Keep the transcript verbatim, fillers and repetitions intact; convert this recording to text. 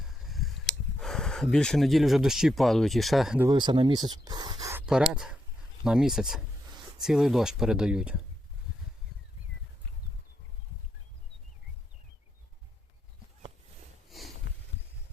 Більше неділі вже дощі падають. І ще дивився на місяць вперед, на місяць. Цілий дощ передають.